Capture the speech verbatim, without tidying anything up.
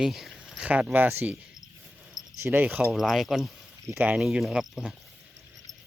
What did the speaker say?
คาดว่าสิ สิได้เข้าหลายก่อนปีกายนี้อยู่นะครับนะ